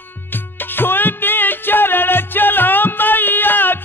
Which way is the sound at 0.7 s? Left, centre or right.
Left.